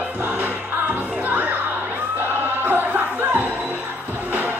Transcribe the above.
I'm a star. 'Cause I slay.